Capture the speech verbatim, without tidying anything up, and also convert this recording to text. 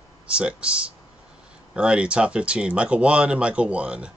six. Alrighty, top fifteen. Michael one and Michael one.